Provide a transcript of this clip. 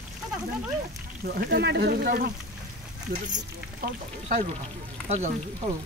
Side ଉଠା। ତଳୁ।